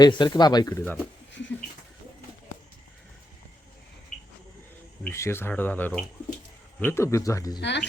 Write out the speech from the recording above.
ए sir की बाबा इकडे जरा. विशेष हाड झाला राव, लय तब्येत झाली.